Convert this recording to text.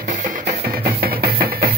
(no speech)